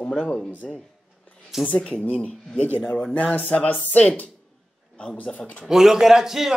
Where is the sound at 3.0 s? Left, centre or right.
Left.